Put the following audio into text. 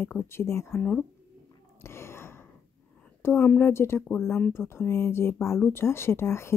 করছি দেখানোর। তো আমরা যেটা করলাম, প্রথমে যে বালুচা সেটা।